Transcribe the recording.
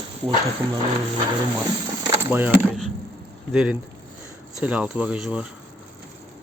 Bu takımların orijinallerim var. Bayağı bir derin. Sel altı bagajı var.